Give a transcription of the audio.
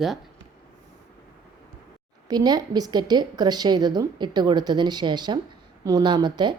പിന്നെ biscuit crush ചെയ്തതും ഇട്ട് കൊടുത്തതിന് ശേഷം മൂന്നാമത്തെ